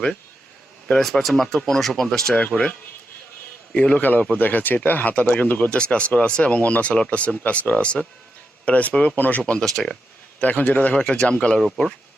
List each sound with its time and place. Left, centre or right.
1.0 s speech: centre
2.3 s speech: centre
3.8 s speech: left
9.4 s speech: centre
10.4 s speech: left; by 11.9 s centre